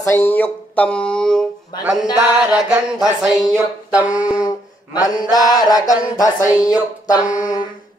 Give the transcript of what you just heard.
संयुक्तं मन्दारगन्धसंयुक्तं मन्दारगन्धसंयुक्तं।